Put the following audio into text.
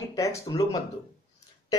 कि टैक्स तुम लोग मत दो।